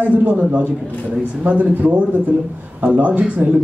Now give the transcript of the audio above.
ಇದ್ರಲ್ಲೂ ಒಂದೊಂದು ಲಾಜಿಕ್ ಇಟ್ಟಿರ್ತಾರೆ. ಈ ಸಿನಿಮಾದಲ್ಲಿ through out the film ಆ ಲಾಜಿಕ್ಸ್ನ ಎಲ್ಲೂ.